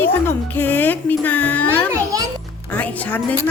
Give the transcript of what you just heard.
มีขนมเค้ก มีน้ำ อีกชั้นนึง